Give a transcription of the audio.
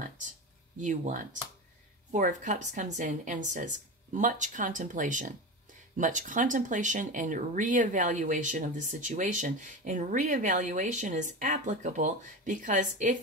You want. Four of Cups comes in and says much contemplation. Much contemplation and reevaluation of the situation. And reevaluation is applicable because if